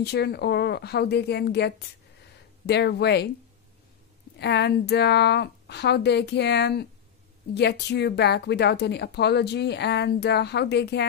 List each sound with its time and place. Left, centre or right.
0.0 s speech: left
4.4 s speech: left